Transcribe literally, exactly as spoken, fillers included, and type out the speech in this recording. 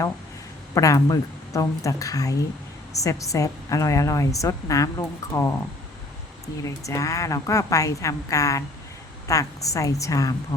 ปลาหมึกต้มตะไคร้แซ่บๆ อร่อยๆ ซดน้ำลงคอ นี่เลยจ้า เราก็ไปทำการ ตักใส่ชามพอ